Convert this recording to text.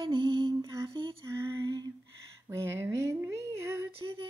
Morning, coffee time. We're in Rio today.